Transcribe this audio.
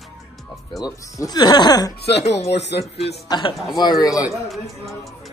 A Phillips? Say one more surface. I'm over here like.